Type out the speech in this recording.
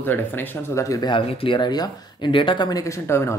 The definition so that you'll be having a clear idea. In data communication terminology,